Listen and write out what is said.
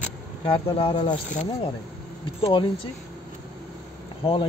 Kartalar aralashtiraman, qarang. Bitta olingchi.